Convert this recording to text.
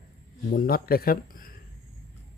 หมุนน็อตเลยครับ